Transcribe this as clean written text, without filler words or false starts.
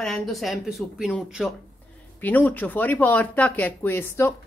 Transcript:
Rimanendo sempre su Pinuccio. Pinuccio fuori porta, che è questo.